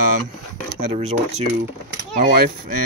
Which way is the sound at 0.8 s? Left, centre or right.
Right.